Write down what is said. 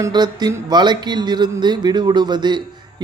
நீதிமன்றத்தின் வழக்கில் இருந்து விடுபடுவது.